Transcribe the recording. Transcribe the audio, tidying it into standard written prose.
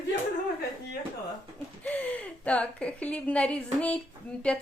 Я потом опять не ехала. Так, хліб нарізний.